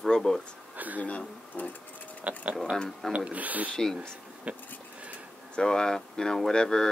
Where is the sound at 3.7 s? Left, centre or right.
Centre.